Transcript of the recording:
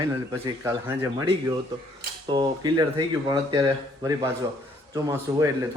Finally પછી કાલ સાંજે મળી ગયો હતો તો ક્લિયર થઈ ગયું, પણ અત્યારે વળી પાછો ચોમાસું હોય એટલે.